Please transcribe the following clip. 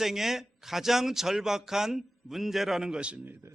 생의 가장 절박한 문제라는 것입니다.